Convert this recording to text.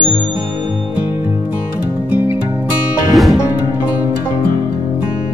(no speech)